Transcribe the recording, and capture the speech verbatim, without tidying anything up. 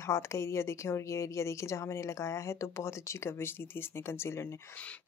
हाथ का एरिया देखें और ये एरिया देखें जहाँ मैंने लगाया है, तो बहुत अच्छी कवरेज दी थी इसने, कंसीलर ने।